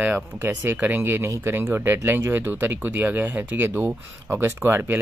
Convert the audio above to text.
आप कैसे करेंगे नहीं करेंगे। और डेडलाइन जो है 2 तारीख को दिया गया है, ठीक है, 2 अगस्त को RPLI।